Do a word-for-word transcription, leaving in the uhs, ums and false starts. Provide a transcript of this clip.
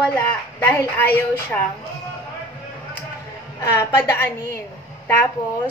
Wala, dahil ayaw siyang uh, padaanin. Tapos,